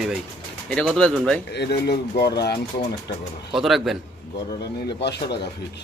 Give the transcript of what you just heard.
ভাই, এটা কত বেচবেন ভাই? এটা হলো গড়া, আনকমন একটা গড়া। কত রাখবেন? গড়াটা নিলে 500 টাকা ফিক্স।